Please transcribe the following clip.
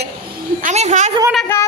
আমি হাসবো না।